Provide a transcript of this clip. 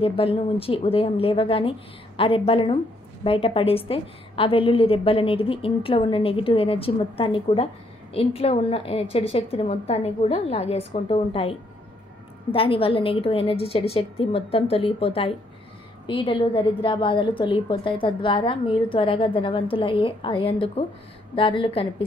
రెబ్బలను ఉంచి ఉదయం లేవగానే ఆ రెబ్బలను బయట పడేస్తే ఆ వెల్లుల్లి రెబ్బలు అనేటివి ఇంట్లో ఉన్న నెగిటివ్ ఎనర్జీ మొత్తాన్ని కూడా, ఇంట్లో ఉన్న చెడు శక్తిని మొత్తాన్ని కూడా లాగేసుకుంటూ ఉంటాయి. దానివల్ల నెగిటివ్ ఎనర్జీ, చెడు శక్తి మొత్తం తొలగిపోతాయి. పీడలు, దరిద్ర బాధలు తొలగిపోతాయి. తద్వారా మీరు త్వరగా ధనవంతులు అయ్యేందుకు దారులు కనిపిస్తాయి.